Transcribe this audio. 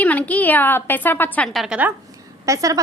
మనకి పెసరపచ్చ అంటారు కదా, పెసరపచ్చ.